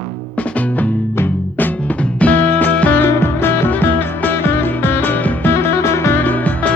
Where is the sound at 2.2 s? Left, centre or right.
Left.